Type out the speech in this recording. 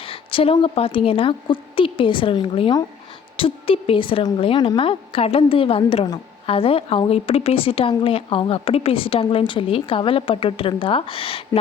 சிலவங்க பார்த்திங்கன்னா குத்தி பேசுகிறவங்களையும் சுற்றி பேசுகிறவங்களையும் நம்ம கடந்து வந்துடணும். அதை அவங்க இப்படி பேசிட்டாங்களே, அவங்க அப்படி பேசிட்டாங்களேன்னு சொல்லி கவலைப்பட்டுட்டு இருந்தால்.